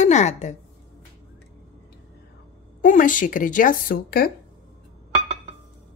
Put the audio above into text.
Nada. Uma xícara de açúcar.